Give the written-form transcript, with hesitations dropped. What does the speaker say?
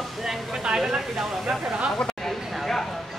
Cái tay nó lắc đi đâu là lắc theo đó.